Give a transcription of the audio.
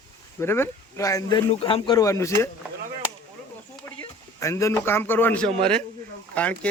બરાબર? અંદરનું કામ કરવાનું છે, અંદરનું કામ કરવાનું છે અમારે, કારણ કે.